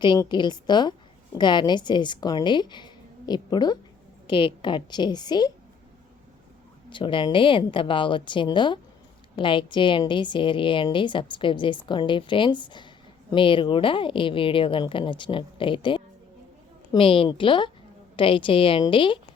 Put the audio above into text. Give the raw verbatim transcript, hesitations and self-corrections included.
స్ప్రింకిల్స్తో garnish చేసుకోండి. ఇప్పుడు cake cut చేసి చూడండి ఎంత బాగా వచ్చిందో. లైక్ చేయండి, షేర్ చేయండి, సబ్స్క్రైబ్ చేసుకోండి ఫ్రెండ్స్. మీరు కూడా ఈ వీడియో కనుక నచ్చినట్టయితే మీ ఇంట్లో ట్రై చేయండి.